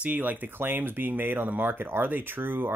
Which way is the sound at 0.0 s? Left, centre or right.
Right.